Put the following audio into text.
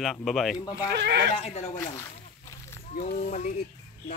Babae. Yung babae, lalaki dalawa lang. Yung maliit.